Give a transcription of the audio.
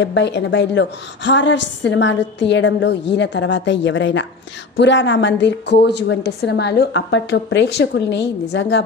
70, 80లో horror సినిమాలు తీయడంలో ఈయన తర్వాత ఎవరైనా. పురానా మందిర్, ఖోజ్ వంటి సినిమాలు అప్పట్లో ప్రేక్షకుల్ని నిజంగా